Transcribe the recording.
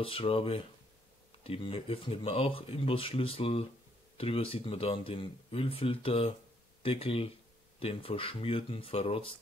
Schraube, die öffnet man auch, Inbusschlüssel, drüber sieht man dann den Ölfilterdeckel, den verschmierten, verrotzten.